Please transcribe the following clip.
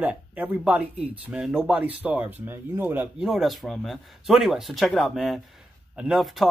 That. Everybody eats, man. Nobody starves, man. You know where that's from, man. So anyway, so check it out, man. Enough talk.